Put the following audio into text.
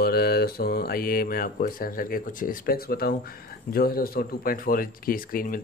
और दोस्तों आइए मैं आपको इस हैंडसेट के कुछ स्पेक्स बताऊं। जो है दोस्तों 2.4 इंच की स्क्रीन मिलती।